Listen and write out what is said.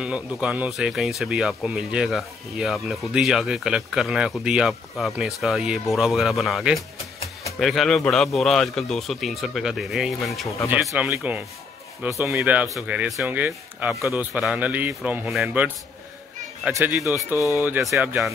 दुकानों से कहीं से भी आपको मिल जाएगा। ये आपने खुद ही जाके कलेक्ट करना है, खुद ही आपने इसका ये बोरा वगैरह बना के, मेरे ख्याल में बड़ा बोरा आजकल 200-300 रुपये का दे रहे हैं। ये मैंने छोटा। जी अस्सलाम वालेकुम दोस्तों, उम्मीद है आप सब खैरियत से होंगे। आपका दोस्त फरहान अली फ्रॉम हुनैन बर्ड्स। अच्छा जी दोस्तों, जैसे आप जानते